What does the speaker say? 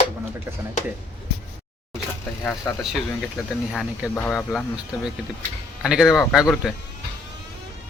बनवतं कसं नाही ते. बघू शकता, हे असं आता शिजवून घेतलं तर ह्या अनिकेत भाव आहे आपला मस्तपैकी. ते अनिकेत भाव काय करतोय?